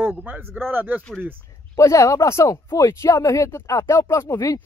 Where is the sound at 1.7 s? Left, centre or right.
Left.